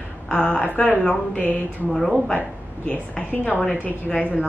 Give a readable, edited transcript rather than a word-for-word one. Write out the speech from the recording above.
I've got a long day tomorrow, but yes, I think I want to take you guys along.